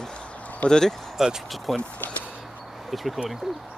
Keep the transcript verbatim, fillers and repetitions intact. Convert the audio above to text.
What do I do? Uh, just point. It's recording.